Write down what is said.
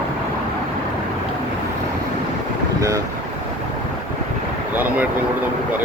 പിന്നെ പ്രധാനമായിട്ടും നിങ്ങളോട് നമുക്ക് പറയാം.